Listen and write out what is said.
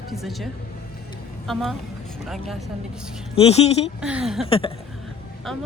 Pizzacı. Ama şuradan gelsen de gözüküyor. Ama.